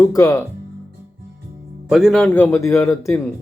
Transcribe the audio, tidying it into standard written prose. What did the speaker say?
லூக்கா 14ஆம் அதிகாரத்தின்